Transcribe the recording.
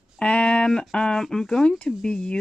And I'm going to be